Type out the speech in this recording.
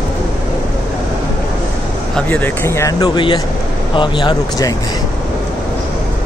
अब ये देखें, ये एंड हो गई है, अब हम यहाँ रुक जाएंगे।